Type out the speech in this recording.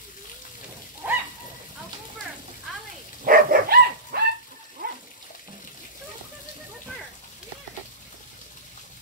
Oh, Cooper! Ali! Cooper! Come here.